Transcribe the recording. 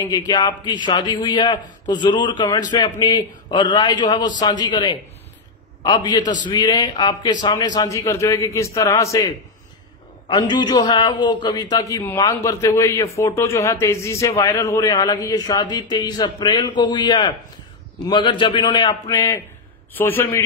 क्या आपकी शादी हुई है? तो जरूर कमेंट्स में अपनी राय जो है वो साझी करें। अब ये तस्वीरें आपके सामने साझी करते हुए कि किस तरह से अंजू जो है वो कविता की मांग भरते हुए ये फोटो जो है तेजी से वायरल हो रहे हैं। हालांकि ये शादी 23 अप्रैल को हुई है, मगर जब इन्होंने अपने सोशल मीडिया।